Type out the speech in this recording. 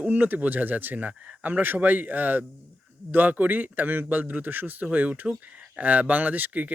উন্নতি বোঝা যাচ্ছে না। আমরা সবাই দোয়া করি তামিম ইকবাল দ্রুত সুস্থ হয়ে উঠুক। বাংলাদেশ ক্রিকেট।